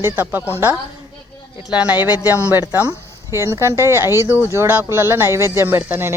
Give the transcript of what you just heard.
తప్పకుండా ఇట్లా నైవేద్యం పెడతాం. ఎందుకంటే 5 జోడాకులలో నైవేద్యం పెడతాను నేను.